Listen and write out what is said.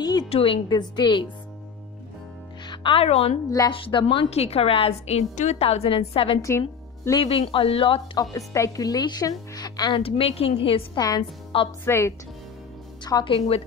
He doing these days? Aaron left the Monkey Garage in 2017, leaving a lot of speculation and making his fans upset. Talking with